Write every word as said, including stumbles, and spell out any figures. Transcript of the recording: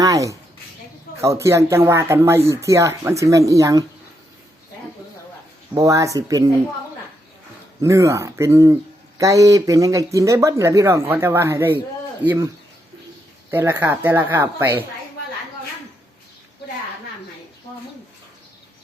ง่าย เขาเที่ยงจังว่ากันใหม่อีกเที่ยมันสิแม่นอีหยัง บ่ว่าสิเป็น เนื้อเป็นไก่เป็นหยังไงกินได้เบิดแหละพี่น้องขอแต่ว่าให้ได้อิ่ม แต่ละคาบแต่ละคาบไป ว่าหลานว่านั่น ผู้ใดอาบน้ำให้พ่อมึง